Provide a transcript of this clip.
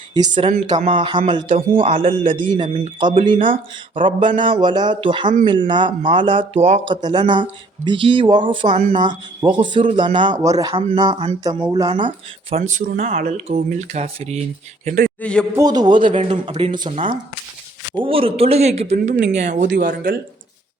இஸ்ரன் comma ஹமல்தஹு அலல்லதீன மின் கப்லினா ரப்பனா வலா துஹம்மில்னா மாலா துவாக்கத லனா பிஹி வஅஃபு அன்னா வக்ஃபிர் லனா வர்ஹம்னா அன்த மௌலானா ஃபன்சுர்னா அலல் கௌமில் காஃபிரீன் என்று. இதை எப்போது ஓத வேண்டும் அப்படின்னு சொன்னால், ஒவ்வொரு தொழுகைக்கு பின்பும் நீங்கள் ஓதி வாருங்கள்.